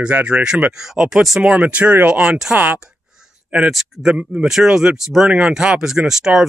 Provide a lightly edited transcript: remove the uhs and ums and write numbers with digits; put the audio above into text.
Exaggeration, but I'll put some more material on top, and it's the material that's burning on top is going to starve.